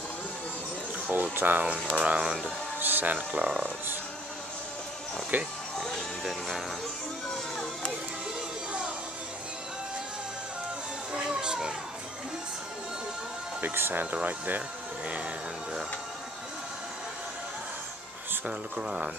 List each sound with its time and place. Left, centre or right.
1.1 s speech: right
1.9 s speech: right
2.8 s speech: right
5.3 s speech: right
7.2 s music: centre
11.1 s children playing: centre
13.7 s speech: right
14.1 s speech: right
18.5 s speech: centre